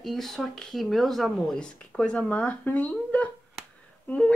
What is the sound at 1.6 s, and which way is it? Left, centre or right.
A woman's voice, centre.